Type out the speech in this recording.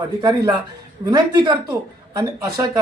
अधिकारीला विनंती करतो आणि अशा.